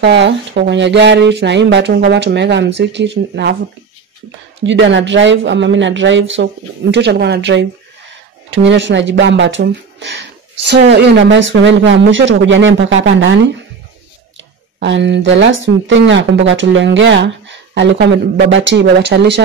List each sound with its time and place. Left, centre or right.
0.0 s speech: right
4.6 s speech: right